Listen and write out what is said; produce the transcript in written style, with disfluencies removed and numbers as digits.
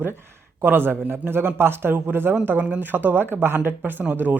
করা যাবে না। আপনি যখন 5টার উপরে যাবেন তখন কিন্তু শতভাগ বা 100% ওদের।